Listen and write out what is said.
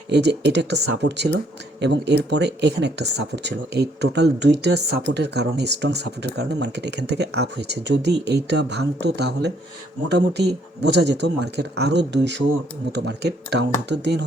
এই যে এটা একটা সাপোর্ট ছিল এবং এরপরে এখানে একটা সাপোর্ট ছিল। এই টোটাল দুইটা সাপোর্টের কারণে, স্ট্রং সাপোর্টের কারণে মার্কেট এখান থেকে আপ হয়েছে। যদি এইটা ভাঙতো তাহলে মোটামুটি বোঝা যেত মার্কেট আরও 200 মতো মার্কেট ডাউন হতো। দেন।